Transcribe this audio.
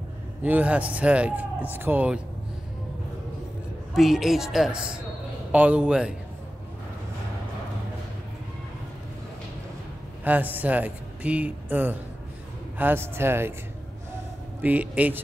New hashtag. It's called BHS all the way. Hashtag P hashtag BHS.